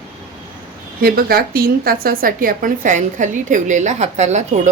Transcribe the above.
हे बघा, 3 तासासाठी आपण फॅन खाली ठेवलेला, हाताला थोडं.